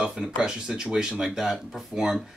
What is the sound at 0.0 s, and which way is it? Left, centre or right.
Speech, centre.